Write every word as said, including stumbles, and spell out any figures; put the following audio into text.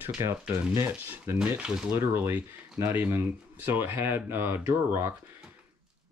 Took out the niche. The niche was literally not even, so it had uh, Durock.